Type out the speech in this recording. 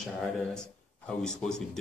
Shahadas, how we supposed to.